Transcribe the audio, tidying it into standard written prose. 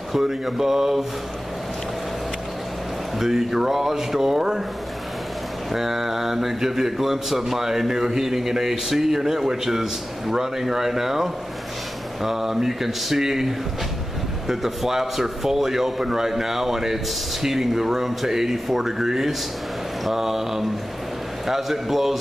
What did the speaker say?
Including above the garage door, and I give you a glimpse of my new heating and AC unit, which is running right now. You can see that the flaps are fully open right now and it's heating the room to 84 degrees. As it blows